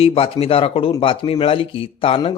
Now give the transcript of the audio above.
बातमीदाराकडून बातमी मिळाली की तानंग.